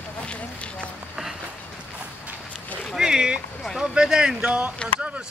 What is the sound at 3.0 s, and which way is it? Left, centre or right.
Speech, centre.